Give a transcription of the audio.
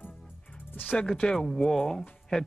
The Secretary of War had